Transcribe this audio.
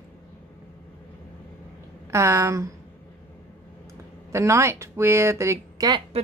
The night where the gap